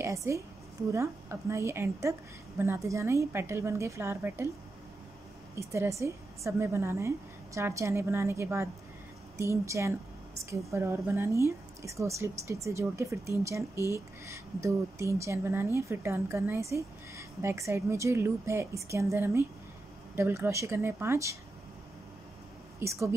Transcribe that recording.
ऐसे पूरा अपना ये एंड तक बनाते जाना है। ये पेटल बन गए, फ्लावर पेटल। इस तरह से सब में बनाना है। 4 चैनें बनाने के बाद 3 चैन इसके ऊपर और बनानी है। इसको स्लिप स्टिच से जोड़ के फिर 3 चैन, 1 2 3 चैन बनानी है। फिर टर्न करना है इसे। बैक साइड में जो लूप है इसके अंदर हमें डबल क्रोशे करने हैं 5। इसको भी।